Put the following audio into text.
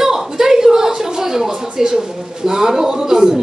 の歌りプロダクションバージョンを作成しようと思ってます。なるほどなんだ。